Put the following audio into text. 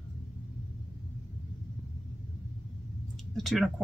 The 2 1/4.